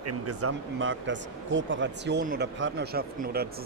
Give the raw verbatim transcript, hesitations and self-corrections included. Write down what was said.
im gesamten Markt, dass Kooperationen oder Partnerschaften oder